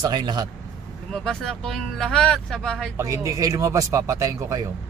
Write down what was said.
Na kayong lahat. Lumabas na ko yung lahat sa bahay ko. Pag hindi kayo lumabas, papatayin ko kayo.